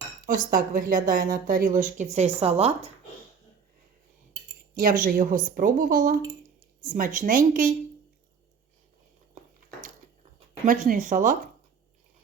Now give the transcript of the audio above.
Ось так виглядає на тарілочці цей салат. Я вже його спробувала. Смачненький. Смачний салат.